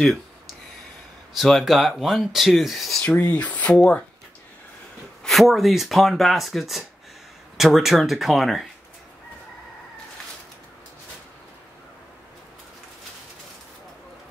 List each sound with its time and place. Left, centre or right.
1.3 s speech: centre
3.3 s speech: centre
5.2 s speech: centre